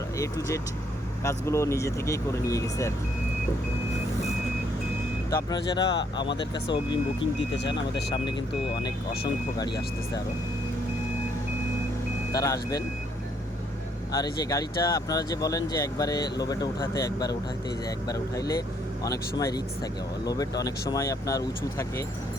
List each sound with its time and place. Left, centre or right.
0.2 s speech: centre
5.3 s speech: centre
12.3 s speech: centre
14.1 s speech: centre